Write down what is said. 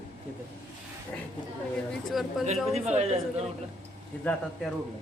बीचवर पण जाऊ, photos वगैरे. हे जातात त्या रोडला.